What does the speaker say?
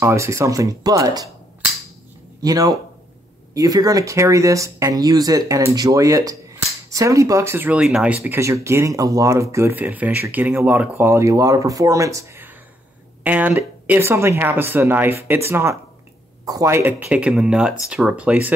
Obviously something, but, you know, if you're going to carry this and use it and enjoy it, 70 bucks is really nice because you're getting a lot of good fit and finish. You're getting a lot of quality, a lot of performance. And if something happens to the knife, it's not quite a kick in the nuts to replace it.